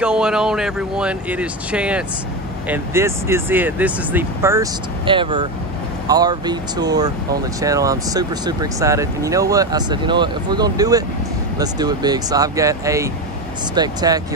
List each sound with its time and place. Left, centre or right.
0.0 s speech: centre